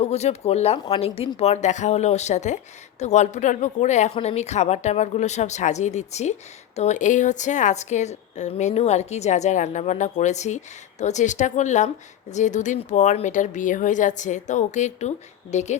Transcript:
গুজব করলাম, অনেক দিন পর দেখা হলো ওর সাথে। তো গল্প টল্প করে এখন আমি খাবার টাবারগুলো সব সাজিয়ে দিচ্ছি। তো এই হচ্ছে আজকের মেনু আর কি, যা যা রান্নাবান্না করেছি। তো চেষ্টা করলাম যে দুদিন পর মেয়েটার বিয়ে হয়ে যাচ্ছে, তো ওকে একটু ডেকে।